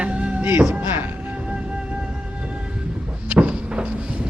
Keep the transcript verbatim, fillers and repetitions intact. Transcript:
ยี่สิบห้า